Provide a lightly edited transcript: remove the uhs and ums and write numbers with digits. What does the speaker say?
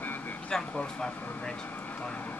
You don't qualify for a red triangle.